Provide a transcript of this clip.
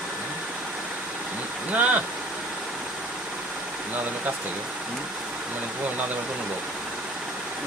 না, নাদামের কাছ থেকে, মানে নাদামের কোনো লোক।